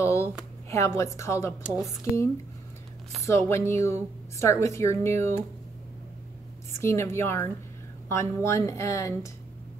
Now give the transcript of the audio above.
Have what's called a pull skein. So when you start with your new skein of yarn, on one end